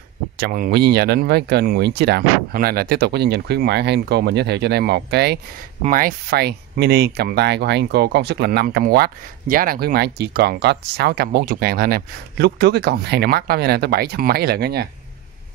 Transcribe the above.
Chào mừng quý vị đến với kênh Nguyễn Chí Đạm. Hôm nay là tiếp tục với chương trình khuyến mãi hãng Ingco. Mình giới thiệu cho anh em một cái máy phay mini cầm tay của hãng Ingco có công suất là 500W, giá đang khuyến mãi chỉ còn có 640.000 thôi anh em. Lúc trước cái con này nó mắc lắm nha, tới 700 mấy lần đó nha.